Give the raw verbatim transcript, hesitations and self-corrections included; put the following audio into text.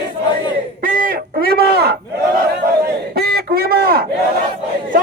पीक विमा, पीक विमा.